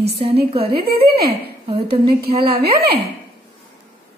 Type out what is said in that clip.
નિશાની કરી દીધી ને? હવે તમને ખ્યાલ આવ્યો ને?